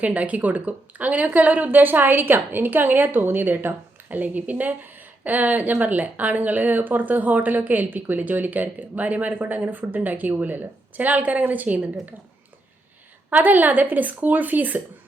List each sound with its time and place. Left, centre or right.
0.0 s speech: right
13.3 s speech: right